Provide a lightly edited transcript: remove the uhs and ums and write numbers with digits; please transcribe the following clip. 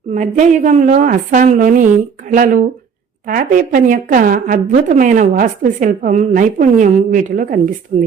మధ్యయుగంలో అస్సాంలోని కళలు, తాపీ పని యొక్క అద్భుతమైన వాస్తుశిల్పం నైపుణ్యం వీటిలో కనిపిస్తుంది.